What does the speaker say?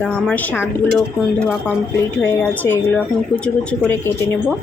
তো আমার শাকগুলো ধোয়া কমপ্লিট হয়ে গেছে, এগুলো এখন কুচু কুচু করে কেটে নেব।